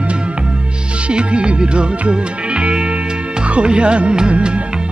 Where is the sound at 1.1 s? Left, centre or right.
Right.